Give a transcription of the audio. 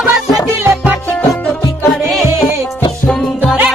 ভালোবাসা দিলে পাখি কত কি করে, কি সুন্দর।